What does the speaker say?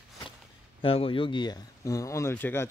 그리고 여기에 오늘 제가.